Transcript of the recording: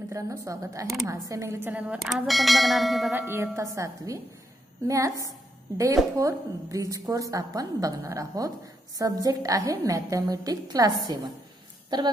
मित्रांनो, स्वागत आहे माझ्या इंग्लिश चॅनलवर. आज आपण बघणार आहे बघा इयत्ता 7वी maths day 4 bridge course आपण बघणार आहोत. सब्जेक्ट आहे मॅथमॅटिक्स क्लास 7. तर.